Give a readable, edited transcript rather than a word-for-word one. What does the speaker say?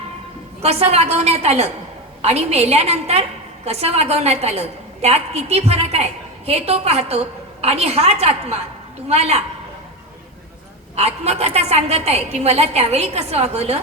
कसं वागवण्यात आलं आणि मेल्यानंतर कसं वागवण्यात आलं त्यात किती फरक आहे हे तो पाहतो. आणि हाच आत्मा तुम्हाला आत्मकथा सांगत आहे की मला त्यावेळी कसं वागवलं.